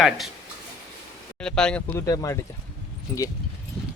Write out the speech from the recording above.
பாருங்க, புது டேப் மாட்டிச்சா இங்கே.